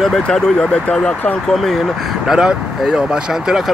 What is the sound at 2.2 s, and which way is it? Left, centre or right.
Speech, centre.